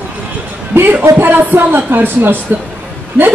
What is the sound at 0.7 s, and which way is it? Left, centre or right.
Speech, right.